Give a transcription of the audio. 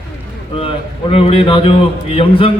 오늘 우리 나주 영상.